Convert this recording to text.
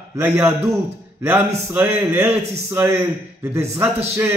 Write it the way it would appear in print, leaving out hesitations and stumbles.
ליהדות, לעם ישראל, לארץ ישראל, ובעזרת השם.